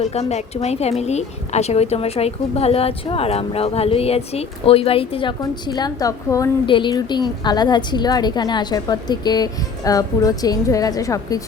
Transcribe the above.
Welcome back to my family. আশা করি তোমরা সবাই খুব ভালো আছো আর আমরাও ভালোই আছি। ওই বাড়িতে যখন ছিলাম তখন ডেলি রুটিন আলাদা ছিল, আর এখানে আসার পর থেকে পুরো চেঞ্জ হয়ে গেছে সব কিছু।